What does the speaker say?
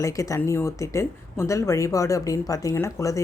தலைக்கு தண்ணி ஊற்றிட்டு முதல் வழிபாடு அப்படின்னு பார்த்தீங்கன்னா குலதெய்வ.